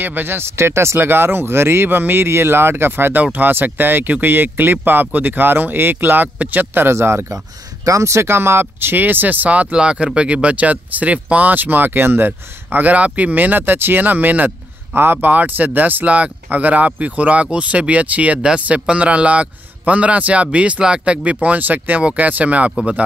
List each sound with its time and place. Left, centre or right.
0.0 s speech: right
3.2 s speech: right
7.0 s speech: right
7.9 s speech: right
8.4 s speech: right
8.9 s speech: right
15.0 s speech: right
15.3 s a man's voice: right